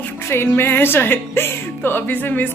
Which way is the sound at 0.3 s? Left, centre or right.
Left.